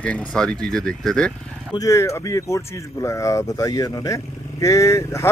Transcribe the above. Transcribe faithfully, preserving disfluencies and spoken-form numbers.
सारी चीज़ें देखते थे। मुझे अभी एक और चीज़ बताई है इन्होंने कि हर।